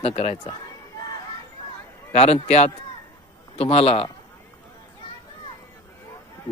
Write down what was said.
करायचा, कारण त्यात तुम्हाला.